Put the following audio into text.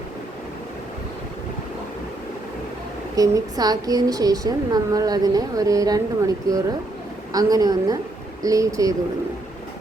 Mix ആക്കിയതിന് ശേഷം നമ്മൾ അതിനെ ഒരു 2 മണിക്കൂർ അങ്ങനെ ഒന്ന് ലീവ് ചെയ്ത് വിടുന്നു.